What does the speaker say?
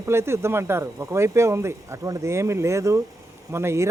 అయితే యుద్ధం అంటారు, ఒకవైపే ఉంది, అటువంటిది ఏమీ లేదు. మొన్న.